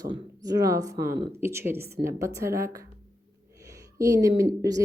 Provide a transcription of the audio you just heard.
Zürafanın içerisine batarak iğnemin üzerine.